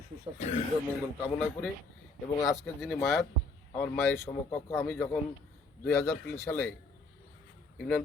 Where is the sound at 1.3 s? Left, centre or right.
Centre.